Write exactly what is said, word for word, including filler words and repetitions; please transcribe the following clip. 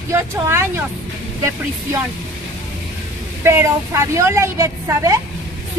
Veintiocho años de prisión. Pero Fabiola y Betsabe.